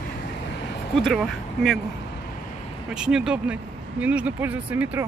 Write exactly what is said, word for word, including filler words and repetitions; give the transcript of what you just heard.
В Кудрово, Мегу. Очень удобно. Не нужно пользоваться метро.